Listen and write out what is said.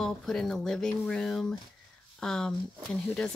Put in a living room. And who doesn't